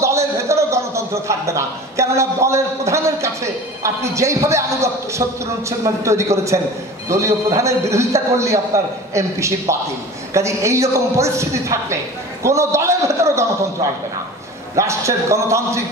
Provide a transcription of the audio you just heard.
দলের ভেতরেও গণতন্ত্র থাকবে না। কেননা দলের প্রধানের কাছে আপনি যেইভাবে আনুগত্য 70 অনুচ্ছেদ মানে তৈরি করেছেন, দলীয় প্রধানের বিরোধিতা করলেই আপনার এমপিশিপ বাতিল। কাজে এইরকম পরিস্থিতি থাকলে কোনো দলের ভেতরেও গণতন্ত্র আসবে না। রাষ্ট্রের গণতান্ত্রিক।